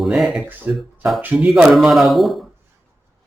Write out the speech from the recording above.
분의 x. 자, 주기가 얼마라고?